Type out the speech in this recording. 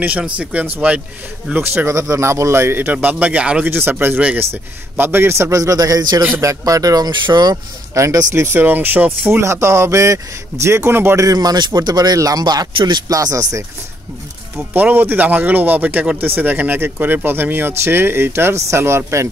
Sequence white লুকসটার কথা তো না বললাই, এটার বাদ বাকি আরও কিছু সারপ্রাইজ রয়ে গেছে। বাদ বাকির সারপ্রাইজগুলো দেখা যাচ্ছে। এটা হচ্ছে ব্যাক পার্টের অংশ, এটা স্লিভসের অংশ, ফুল হাতা হবে, যে কোনো বডির মানুষ পড়তে পারে, লম্বা 48 প্লাস আছে। পরবর্তী ধামাকাগুলো অপেক্ষা করতেছে, দেখেন এক এক করে। প্রথমেই হচ্ছে এইটার সালোয়ার প্যান্ট।